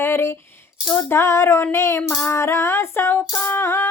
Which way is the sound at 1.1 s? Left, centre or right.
Left.